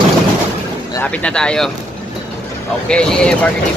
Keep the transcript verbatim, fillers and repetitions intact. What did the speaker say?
Malapit na tayo. Okay, yeah, barbecue.